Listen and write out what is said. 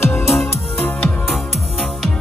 (no speech)